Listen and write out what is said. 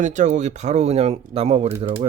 자국이 바로 그냥 남아버리더라고요.